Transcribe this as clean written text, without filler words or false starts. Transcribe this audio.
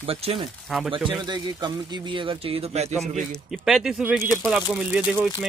बच्चे में? हाँ, बच्चों में। तो एक कम की भी अगर चाहिए तो 35 रुपए की। ये 35 रुपए की चप्पल आपको मिल रही है। देखो इसमें।